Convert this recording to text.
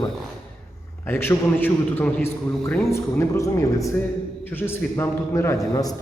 А якщо б вони чули тут англійську і українську, вони б розуміли, це чужий світ, нам тут не раді, нас.